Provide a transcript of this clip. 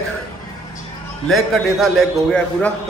Leg का day था, leg हो गया है पूरा।